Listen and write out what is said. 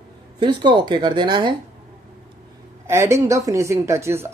फिर इसको ओके कर देना है। Adding the finishing touches.